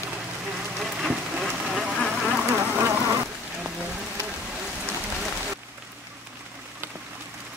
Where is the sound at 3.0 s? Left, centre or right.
Right.